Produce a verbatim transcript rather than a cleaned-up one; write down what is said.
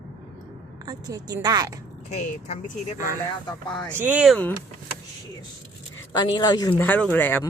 โอเค กินได้ โอเคทำพิธีเรียบร้อยแล้วต่อไป ชิม Cheers. ตอนนี้เราอยู่หน้าโรงแรม